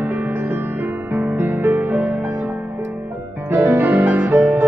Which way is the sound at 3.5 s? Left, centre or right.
Right.